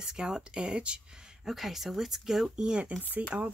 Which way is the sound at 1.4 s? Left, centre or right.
Centre.